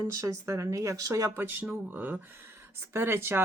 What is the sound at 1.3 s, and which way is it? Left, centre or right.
Speech, right.